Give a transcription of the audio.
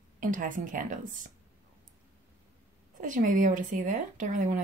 Enticing Candles. So as you may be able to see there, don't really want